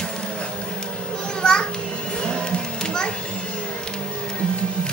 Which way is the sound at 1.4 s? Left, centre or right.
Left.